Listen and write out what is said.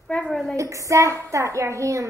Reverently. Accept that you're human.